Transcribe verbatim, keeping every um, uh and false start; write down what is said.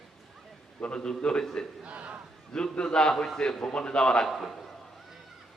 কোন যুদ্ধ হয়েছে? যুদ্ধ যা হয়েছে ভ্রমণে যাওয়ার আগ পর্যন্ত।